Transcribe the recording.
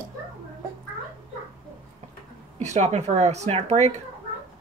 You stopping for a snack break?